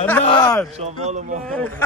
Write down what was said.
Nein! Schau mal.